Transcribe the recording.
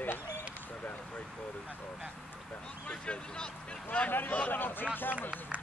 For about three quarters or about 2/3. All right, Matty, I've got that on two cameras.